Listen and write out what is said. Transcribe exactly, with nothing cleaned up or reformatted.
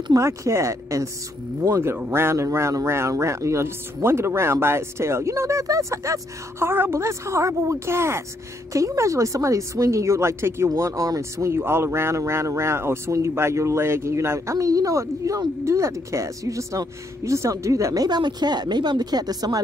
My cat and swung it around and round and round and round, you know, just swung it around by its tail. You know, that that's that's horrible. That's horrible with cats. Can you imagine like somebody swinging your, like take your one arm and swing you all around and round and round, or swing you by your leg and you're not, I mean, you know what, you don't do that to cats. You just don't, you just don't do that. Maybe I'm a cat. Maybe I'm the cat that somebody